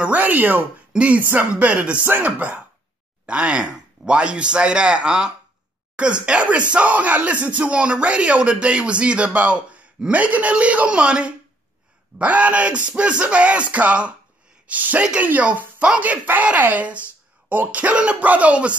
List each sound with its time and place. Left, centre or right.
0.0 s speech: centre